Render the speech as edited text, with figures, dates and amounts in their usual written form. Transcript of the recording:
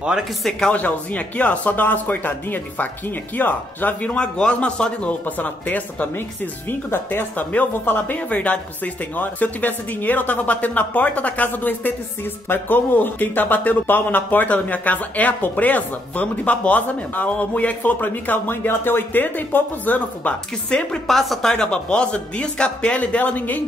A hora que secar o gelzinho aqui, ó, só dá umas cortadinhas de faquinha aqui, ó, já vira uma gosma só de novo. Passar na testa também, que esses vincos da testa, meu, vou falar bem a verdade pra vocês, tem hora. Se eu tivesse dinheiro, eu tava batendo na porta da casa do esteticista. Mas como quem tá batendo palma na porta da minha casa é a pobreza, vamos de babosa mesmo. A mulher que falou pra mim que a mãe dela tem 80 e poucos anos, fubá, que sempre passa a tarde a babosa, diz que a pele dela ninguém